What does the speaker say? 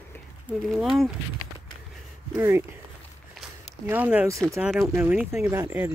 Moving along. All right. Y'all know, since I don't know anything about editing,